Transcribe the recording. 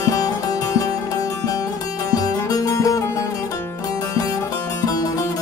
(no speech)